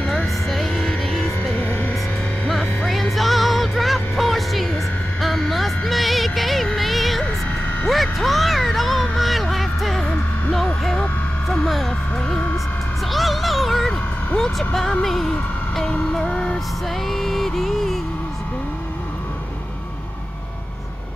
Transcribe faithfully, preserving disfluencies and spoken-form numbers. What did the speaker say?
Mercedes Benz. My friends all drive Porsches. I must make amends. Worked hard all my lifetime, no help from my friends. So, oh Lord, won't you buy me a Mercedes Benz?